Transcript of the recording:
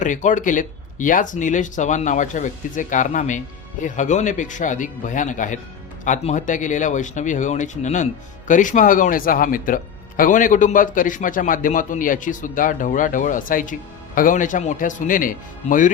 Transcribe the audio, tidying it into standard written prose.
Record केलेत. याच निलेश चव्हाण नावाच्या व्यक्तीचे कारनामे हे हगवणेपेक्षा अधिक भयानक आहेत. आत्महत्या केलेल्या वैष्णवी हगवणेची ननंद करिश्मा हगवणेचा हा मित्र. हगवणे कुटुंबात करिश्माच्या माध्यमातून याची सुद्धा ढवळाढवळ असायची. हगवण्याच्या मोठ्या सुनेने मयुरी.